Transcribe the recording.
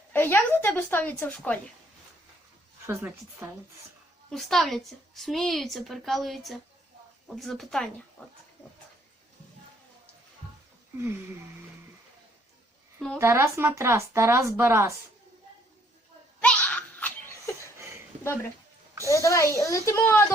Як до тебе ставляться в школі? Що значить ставитися? Ну, ставляться, сміються, прикалуються. От запитання. От. Ну. Тарас Матрас, Тарас Барас. Добре. Давай, летимо до.